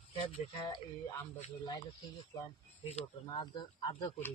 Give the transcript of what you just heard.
খেত দেখা এই আমরা যে লাইনে থেকে গেছিলাম, এই ঘটনা আজা করি।